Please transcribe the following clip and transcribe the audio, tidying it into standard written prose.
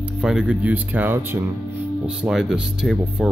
Find a good used couch and we'll slide this table forward.